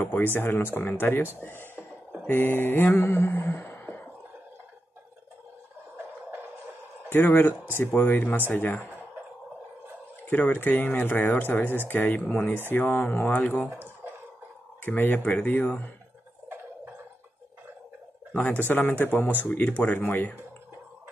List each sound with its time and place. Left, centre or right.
0.0 s speech: left
2.2 s a sound: left
7.1 s speech: left
10.3 s speech: left
13.7 s a sound: right
14.9 s speech: left
18.3 s speech: left